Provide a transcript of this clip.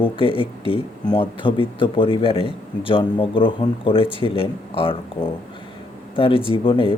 বুকে একটি মধ্যবিত্ত পরিবারে জন্মগ্রহণ করেছিলেন অর্ক। তার জীবনে।